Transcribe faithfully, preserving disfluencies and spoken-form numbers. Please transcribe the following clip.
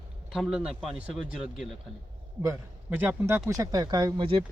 थांबलं नाही पाणी, सगळं जिरत गेलं खाली. बरं, म्हणजे आपण दाखवू शकताय काय म्हणजे?